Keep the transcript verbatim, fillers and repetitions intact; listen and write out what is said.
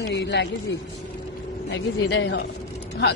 Thì là cái gì? Là cái gì đây? Họ họ.